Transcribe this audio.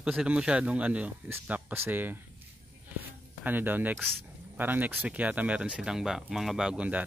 Pa sila masyadong ano, stock kasi ano daw, next, parang next week yata meron silang mga bagong darating.